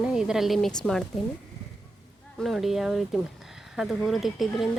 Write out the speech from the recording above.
ಇದರಲ್ಲಿ ಮಿಕ್ಸ್ ಮಾಡ್ತೀನಿ. ನೋಡಿ ಯಾವ ರೀತಿ ಅದು ಹುರಿದಿಟ್ಟಿದ್ರಿಂದ.